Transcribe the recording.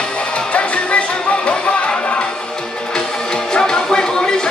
展翅飞，顺风澎湃，笑谈会狐狸。